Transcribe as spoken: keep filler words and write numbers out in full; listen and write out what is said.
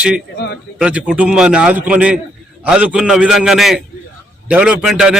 ప్రతి కుటుంబాన్ని ఆదుకొని, ఆదుకున్న విధంగానే డెవలప్మెంట్ అనేది.